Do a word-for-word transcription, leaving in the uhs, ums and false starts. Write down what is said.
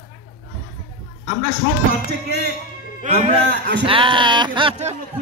আমরা সব বাচ্চাকে আমরা আসলে।